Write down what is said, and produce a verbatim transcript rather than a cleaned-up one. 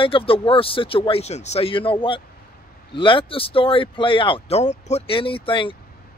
Think of the worst situation. Say, you know what? Let the story play out. Don't put anything.